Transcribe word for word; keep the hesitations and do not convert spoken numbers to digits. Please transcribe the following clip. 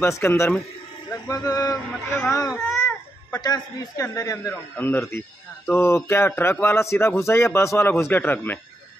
बस के अंदर में? लगभग मतलब हाँ पचास बीस के अंदर ही अंदर होंगे। अंदर थी। तो क्या ट्रक वाला सीधा घुसा या बस वाला घुस गया ट्रक में?